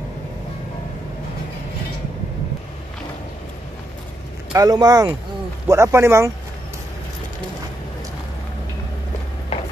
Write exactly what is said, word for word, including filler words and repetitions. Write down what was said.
Halo Mang, buat apa nih Mang?